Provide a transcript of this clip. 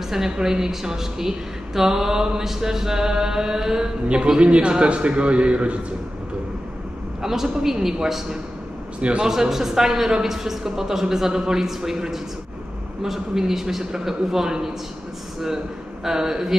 Napisania kolejnej książki, to myślę, że Nie powinni czytać tego jej rodzice, na pewno. A może powinni właśnie. Może Zniosą to? przestańmy robić wszystko po to, żeby zadowolić swoich rodziców. Może powinniśmy się trochę uwolnić z